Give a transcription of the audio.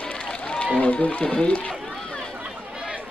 Ball is incomplete.